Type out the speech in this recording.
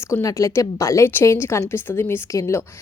చేసుకున్నట్లయితే భలే చేంజ్ కనిపిస్తుంది మీ స్కిన్లో.